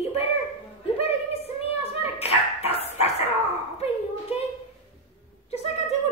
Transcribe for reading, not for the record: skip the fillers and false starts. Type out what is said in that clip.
You better give me some meals. I'm gonna cut this open you, okay? Just like I did with.